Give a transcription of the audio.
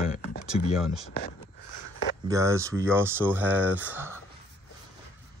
To be honest. Guys, we also have